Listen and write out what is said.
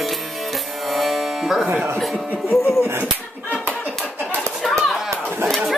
Perfect.